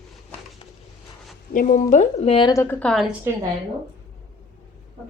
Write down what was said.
ഞാൻ മുമ്പ് വേറെ ഇതൊക്കെ കാണിച്ചിട്ടുണ്ടായിരുന്നു.